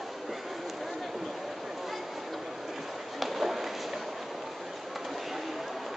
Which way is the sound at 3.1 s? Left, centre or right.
Centre.